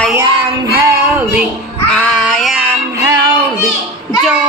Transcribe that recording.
I am healthy. I am healthy.